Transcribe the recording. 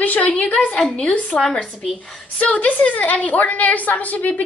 Be showing you guys a new slime recipe. So this isn't any ordinary slime recipe.